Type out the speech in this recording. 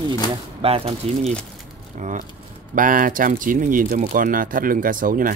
Nghìn nhá, 390.000. Đó. 390.000 cho một con thắt lưng cá sấu như này.